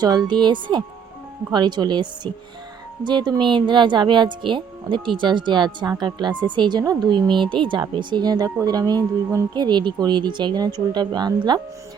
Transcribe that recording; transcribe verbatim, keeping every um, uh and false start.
জল দিয়ে এসে ঘরে চলে এসেছি। যেহেতু মেয়েরা যাবে আজকে, ওদের টিচার্স ডে আছে আঁকা ক্লাসে, সেই জন্য দুই মেয়েতেই যাবে। সেই জন্য দেখো ওদের আমি দুই বোনকে রেডি করিয়ে দিচ্ছি। একজনের চুলটা বাঁধলাম।